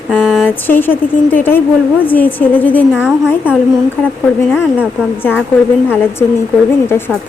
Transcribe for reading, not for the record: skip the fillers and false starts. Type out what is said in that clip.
সেই সাথে কিন্তু এটাই বলবো যে ছেলে যদি নাও হয় তাহলে মন খারাপ করবে না, আল্লাহ পাক যা করবেন ভালোর জন্যই করবেন, এটা সব।